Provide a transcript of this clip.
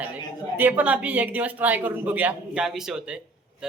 ते पण आम्ही एक दिवस ट्राय करून बघूया काय विषय होतोय. तर.